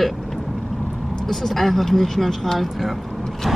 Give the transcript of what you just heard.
Es ist einfach nicht neutral. Ja.